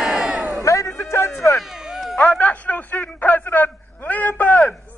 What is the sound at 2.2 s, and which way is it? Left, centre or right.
Radio, left.